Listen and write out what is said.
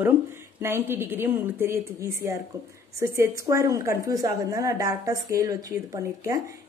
வரும், 90 டிகிரியும் உங்களுக்கு தெரியறதுக்கு ஈஸியாக இருக்கும். So set square உங்களுக்கு கன்ஃபியூஸ் ஆகுதுன்னா நான் டேரெக்டாக ஸ்கேல் வச்சு இது பண்ணியிருக்கேன்.